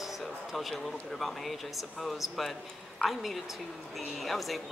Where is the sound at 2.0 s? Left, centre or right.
Centre.